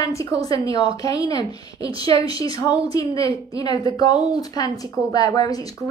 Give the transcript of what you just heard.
Pentacles in the Arcanum, it shows she's holding the, you know, the gold pentacle there, whereas it's